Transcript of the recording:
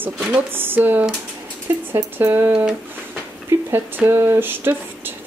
So benutze. Pinzette, Pipette, Stift.